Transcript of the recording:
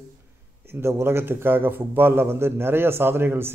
இந்த உலகத்துக்காக ஃபுட்பாலில் வந்து நிறைய சாதனைகள்.